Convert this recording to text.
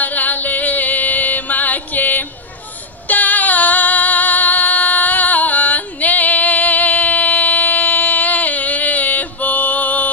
Barale make ta.